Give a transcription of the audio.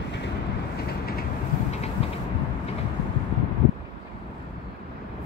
(no speech)